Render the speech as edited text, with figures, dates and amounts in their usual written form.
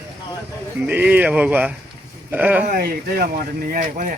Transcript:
န့ၣ်အဖိခွါ, တဲယၤမးတနံၤညါအံၤ